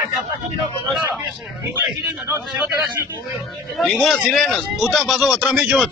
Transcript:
Ninguna sirena. Usted pasó atrás mío, yo me